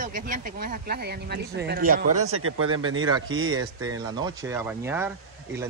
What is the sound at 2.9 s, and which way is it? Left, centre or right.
Speech, centre.